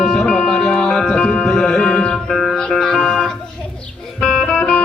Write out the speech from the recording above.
સર્વ કાર્યાર્થ સિદ્ધયે.